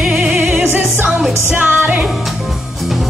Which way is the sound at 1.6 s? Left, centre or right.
Right.